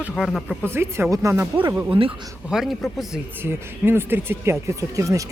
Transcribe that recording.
Гарна пропозиція. От на набори у них гарні пропозиції. Мінус 35% знижки.